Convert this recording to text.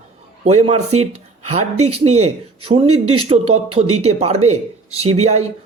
OMR sheet, hard disk নিয়ে সুনির্দিষ্ট তথ্য দিতে পারবে সিবিআই?